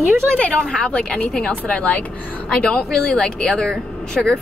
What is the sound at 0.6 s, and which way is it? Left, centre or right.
Speech, centre.